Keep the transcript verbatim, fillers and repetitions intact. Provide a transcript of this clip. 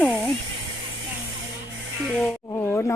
หนู โอ้โห.